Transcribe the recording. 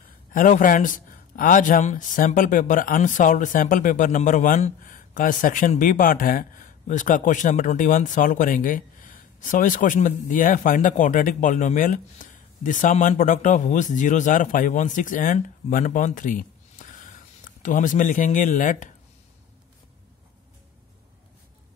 Hello friends, आज हम sample paper unsolved sample paper number 1 का section B part है उसका question number 21 solve करेंगे। सो इस क्वेश्चन में दिया है find the quadratic polynomial the sum and product of whose zeros are 5 1 6 and 1 3। तो हम इसमें लिखेंगे लेट।